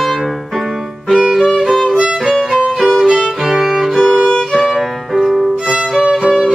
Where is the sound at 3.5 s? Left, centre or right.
Centre.